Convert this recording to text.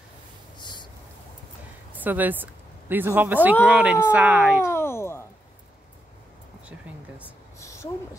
So these have obviously grown inside. Watch your fingers. So